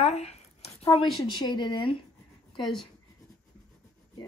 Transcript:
Probably should shade it in, because, yeah.